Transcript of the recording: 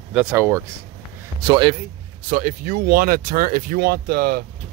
That's how it works. So if you want to turn, if you want the